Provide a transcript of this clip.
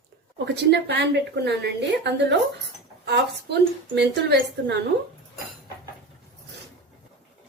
ఒక చిన్న ప్యాన్ పెట్టుకున్నానండి. అందులో హాఫ్ స్పూన్ మెంతులు వేస్తున్నాను.